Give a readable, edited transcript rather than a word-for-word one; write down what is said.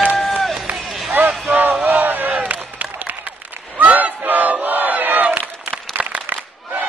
Let's go Warriors! Let's go Warriors!